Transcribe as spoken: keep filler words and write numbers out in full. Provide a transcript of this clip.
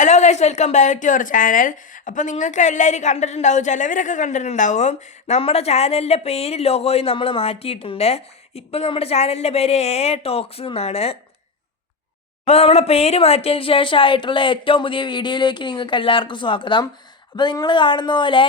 Hello guys, welcome back to our channel. അപ്പോൾ നിങ്ങൾക്ക് എല്ലാവരും കണ്ടിട്ടുണ്ടാവും, ചിലവരൊക്കെ കണ്ടിട്ടുണ്ടാവും, നമ്മുടെ ചാനലിന്റെ പേര് ലോഗോയും നമ്മൾ മാറ്റിയിട്ടുണ്ട്. ഇപ്പം നമ്മുടെ ചാനലിന്റെ പേര് എ ടോക്സ് എന്നാണ്. അപ്പോൾ നമ്മുടെ പേര് മാറ്റിയതിന് ശേഷമായിട്ടുള്ള ഏറ്റവും പുതിയ വീഡിയോയിലേക്ക് നിങ്ങൾക്ക് എല്ലാവർക്കും സ്വാഗതം. അപ്പോൾ നിങ്ങൾ കാണുന്ന പോലെ.